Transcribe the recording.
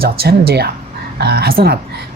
যাচ্ছেন যে হাসানাত।